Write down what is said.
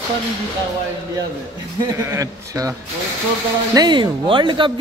नहीं जीता हुआ इंडिया में। अच्छा नहीं, वर्ल्ड कप।